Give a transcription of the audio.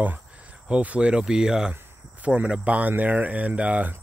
Hopefully it'll be forming a bond there and